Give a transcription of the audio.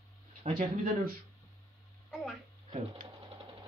چرخی بیزنش. خب.